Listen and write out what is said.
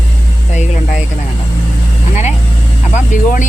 തൈകളുണ്ടായേക്കുന്നത് കണ്ടോ. അങ്ങനെ അപ്പം ബിഗോണിയ.